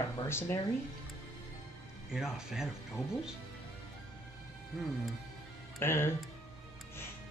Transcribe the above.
A mercenary? You're not a fan of nobles? Hmm. Eh.